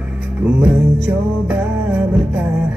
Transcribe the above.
Ku mencoba bertahan.